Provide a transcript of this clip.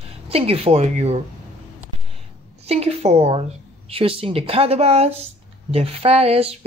Thank you for choosing the Cardabus, the fairest.